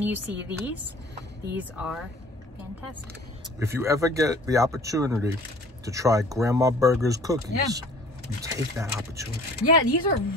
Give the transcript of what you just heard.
You see these? These are fantastic. If you ever get the opportunity to try Grandma Berger's cookies, you take that opportunity. Yeah, these are